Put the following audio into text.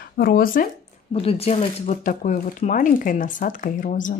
Розы буду делать вот такой вот маленькой насадкой розы.